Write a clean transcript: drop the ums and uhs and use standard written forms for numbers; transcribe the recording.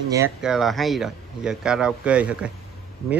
Nhạc là hay rồi, giờ karaoke thôi coi.